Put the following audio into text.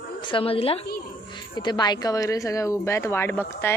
समजला? इथे बायका वगैरे सगळ्या उभ्या आहेत, वाट बघताय.